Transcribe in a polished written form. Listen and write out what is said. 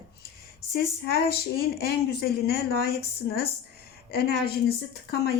Siz her şeyin en güzeline layıksınız. Enerjinizi tıkamayın.